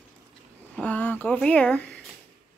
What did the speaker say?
Go over here.